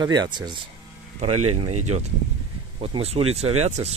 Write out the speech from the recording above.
Авиация параллельно идет. Вот мы с улицы Авиации.